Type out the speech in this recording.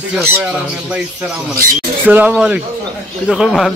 خويا رامي الله يسر أمرك. السلام عليكم. كي أخويا محمد.